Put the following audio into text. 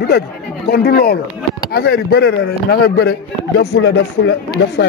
Du dëgg. Kon du loolu. Affaire yi bëre la rek, na nga bëre, def fula, def fula, def fay.